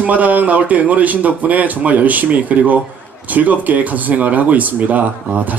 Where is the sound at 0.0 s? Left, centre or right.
Right.